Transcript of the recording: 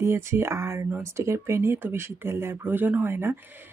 দিয়েছি। আর ননস্টিকের প্যানে তো বেশি তেল দেওয়ার প্রয়োজন হয় না।